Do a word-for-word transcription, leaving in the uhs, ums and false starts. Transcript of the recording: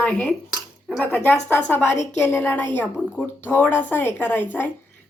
आहे. बघा, जास्त असा बारीक केलेला नाही आपण कूट, थोडासा हे करायचा आहे.